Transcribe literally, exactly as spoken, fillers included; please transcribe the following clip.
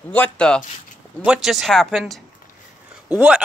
What the? What just happened? What?